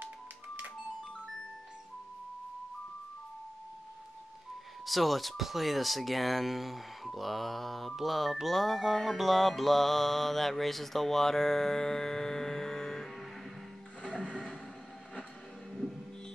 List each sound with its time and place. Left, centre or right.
4.8 s speech: centre
9.2 s mantra: centre
14.0 s music: left